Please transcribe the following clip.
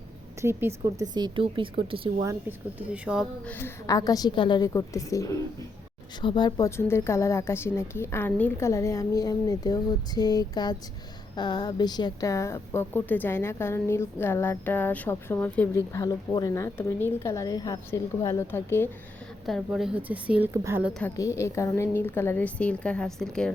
3 piece করতেছি, 2 piece করতেছি, 1 piece করতেছি, সব আকাশি কালারে করতেছি। সবার পছন্দের কালার আকাশি নাকি। আর নীল কালারে আমি এমনিতেও হচ্ছে কাজ বেশি একটা করতে যাই না, কারণ নীল কালারটা সবসময় ফেব্রিক ভালো পরে না। তবে নীল কালারের হাফ সিল্ক ভালো থাকে, তারপরে হচ্ছে সিল্ক ভালো থাকে, এই কারণে নীল কালারের সিল্ক আর হাফ সিল্কের।